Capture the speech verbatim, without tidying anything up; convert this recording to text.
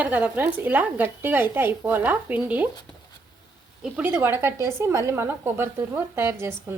కదా ఫ్రెండ్స్, ఇలా గట్టిగా అయితే అయిపోవాలా పిండి. ఇప్పుడు ఇది వడకట్టేసి మళ్ళీ మనం కొబ్బరి తురుము తయారు చేసుకుందాం.